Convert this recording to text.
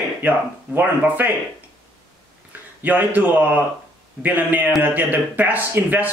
Yog Warren Buffett yog ib tug billionaire tias the best investment.